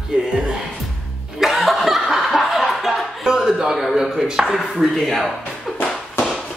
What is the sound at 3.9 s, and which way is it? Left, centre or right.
Music, centre.